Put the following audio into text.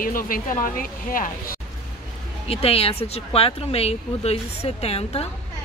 R$ 99. E tem essa de 4,5 por 2,70.